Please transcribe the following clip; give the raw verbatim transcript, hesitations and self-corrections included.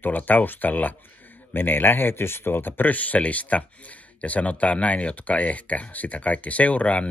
Tuolla taustalla menee lähetys tuolta Brysselistä ja sanotaan näin, jotka ehkä sitä kaikki seuraa.